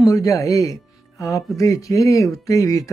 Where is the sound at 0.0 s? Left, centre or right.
Left.